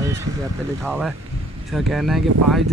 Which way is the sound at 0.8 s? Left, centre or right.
Centre.